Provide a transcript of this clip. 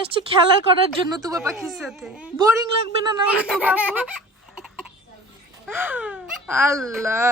আসছি খেলা করার জন্য তুবা পাখির সাথে। বোরিং লাগবে না না হলে তুবা আপু? আল্লাহ।